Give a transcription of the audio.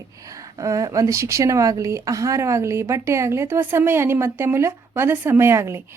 ಒಂದು ಶಿಕ್ಷಣವಾಗಲಿ, ಆಹಾರವಾಗಲಿ, ಬಟ್ಟೆ ಆಗಲಿ ಅಥವಾ ಸಮಯ, ನಿಮ್ಮ ಅತ್ಯಮೂಲ್ಯವಾದ ಸಮಯ ಆಗಲಿ.